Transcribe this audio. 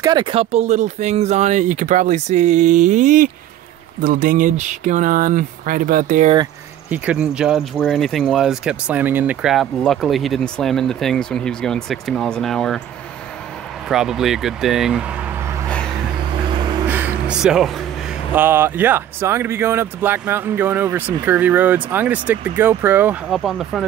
Got a couple little things on it. You could probably see little dingage going on right about there. He couldn't judge where anything was, kept slamming into crap. Luckily, he didn't slam into things when he was going 60 miles an hour. Probably a good thing. So, yeah, so I'm gonna be going up to Black Mountain, going over some curvy roads. I'm gonna stick the GoPro up on the front of